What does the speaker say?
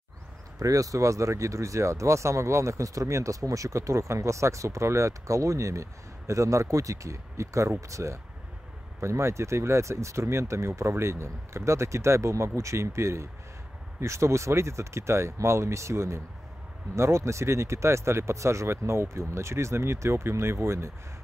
Приветствую вас, дорогие друзья. Два самых главных инструмента, с помощью которых англосаксы управляют колониями, это наркотики и коррупция. Понимаете, это является инструментами управления. Когда-то Китай был могучей империей. И чтобы свалить этот Китай малыми силами, народ, население Китая стали подсаживать на опиум. Начались знаменитые опиумные войны.